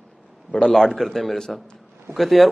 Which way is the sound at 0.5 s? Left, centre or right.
Left.